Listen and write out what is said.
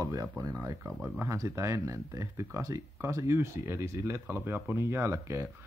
Weaponin aikaa vai vähän sitä ennen tehty, 89, eli siis Lethal Weaponin jälkeen.